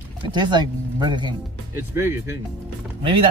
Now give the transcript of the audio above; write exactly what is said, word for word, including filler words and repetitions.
It tastes like Burger King. It's Burger King. Maybe that's.